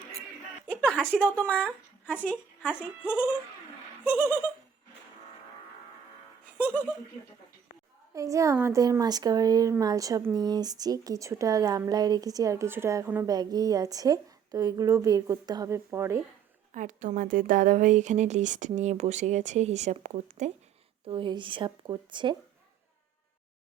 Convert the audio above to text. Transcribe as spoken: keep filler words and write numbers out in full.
একটু হাসি দাও তো মা, হাসি হাসি। এই যে আমাদের মাসকাবারির মাল সব নিয়ে এসেছি, কিছুটা গামলায় রেখেছি আর কিছুটা এখনও ব্যাগেই আছে, তো এগুলো বের করতে হবে পরে। আর তোমাদের দাদাভাই এখানে লিস্ট নিয়ে বসে গেছে হিসাব করতে, তো হিসাব করছে।